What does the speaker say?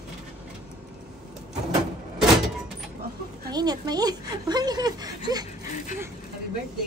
Mainit, mainit, mainit. Happy birthday.